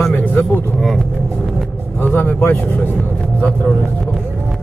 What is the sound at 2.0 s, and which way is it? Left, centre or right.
Speech, left.